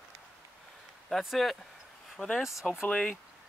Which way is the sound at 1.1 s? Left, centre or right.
Centre.